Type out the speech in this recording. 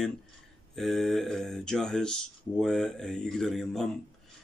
جاهز ويقدر ينضم.